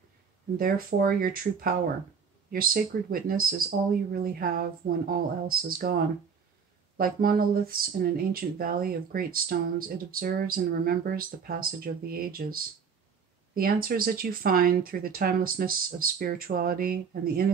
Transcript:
and therefore your true power. Your sacred witness is all you really have when all else is gone. Like monoliths in an ancient valley of great stones, it observes and remembers the passage of the ages. The answers that you find through the timelessness of spirituality and the